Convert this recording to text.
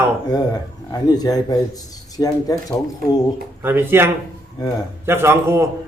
เออ อันนี้สิให้ไปเสี่ยงจักสองคู่ ให้ไปเสี่ยง เออ จักสองคู่